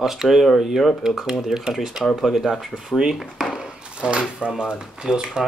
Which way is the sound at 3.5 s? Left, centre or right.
Centre.